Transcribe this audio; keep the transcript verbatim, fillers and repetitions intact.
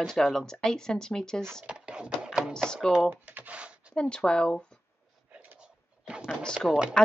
To go along to eight centimetres and score, then twelve and score.